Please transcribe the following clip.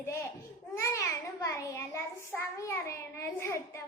ഇങ്ങനെയാണ് പറയുക, അല്ലാതെ സമയം അറിയണല്ലോ കേട്ടോ.